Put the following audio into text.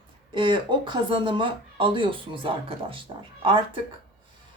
O kazanımı alıyorsunuz arkadaşlar. Artık.